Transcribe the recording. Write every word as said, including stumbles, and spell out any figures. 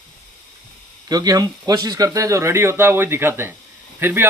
क्योंकि हम कोशिश करते हैं जो रेडी होता है वही दिखाते हैं। फिर भी।